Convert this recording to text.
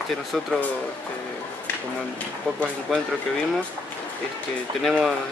Nosotros, como en pocos encuentros que vimos, tenemos